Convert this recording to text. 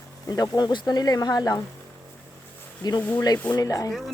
Yun daw po ang gusto nila, eh, mahalang. Ginugulay po nila ay.